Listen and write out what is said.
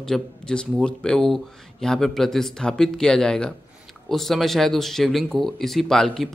जब जिस मुहूर्त पे वो यहाँ पे प्रतिस्थापित किया जाएगा उस समय शायद उस शिवलिंग को इसी पालकी।